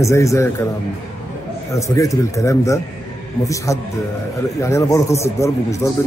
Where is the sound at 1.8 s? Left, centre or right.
Centre.